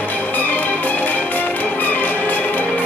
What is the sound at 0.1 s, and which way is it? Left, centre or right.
Music, left.